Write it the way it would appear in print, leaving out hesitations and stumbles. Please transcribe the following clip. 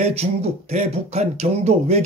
대중국, 대북한 경도 외교.